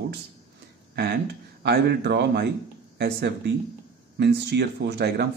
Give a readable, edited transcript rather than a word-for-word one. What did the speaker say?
And I will draw my SFD, means shear force diagram.